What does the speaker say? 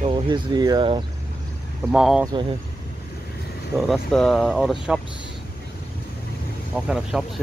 So here's the malls right here. So that's all the shops, all kind of shops.